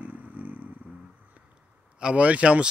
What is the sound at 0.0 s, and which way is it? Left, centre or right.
Vehicle, right.